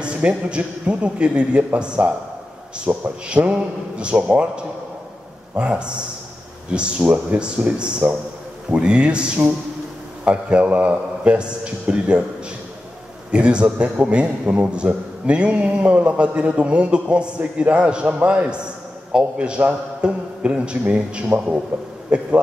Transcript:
Conhecimento de tudo o que ele iria passar, de sua paixão, de sua morte, mas de sua ressurreição. Por isso, aquela veste brilhante. Eles até comentam num dos nenhuma lavadeira do mundo conseguirá jamais alvejar tão grandemente uma roupa. É claro.